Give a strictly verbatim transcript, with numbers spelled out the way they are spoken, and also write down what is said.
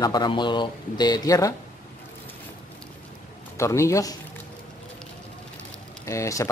Para el módulo de tierra, tornillos, eh,